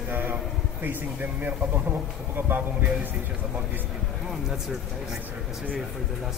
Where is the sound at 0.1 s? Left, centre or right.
Right.